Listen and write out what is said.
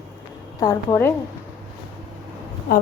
তারপরে।